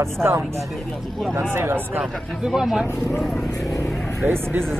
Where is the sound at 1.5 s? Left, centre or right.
Right.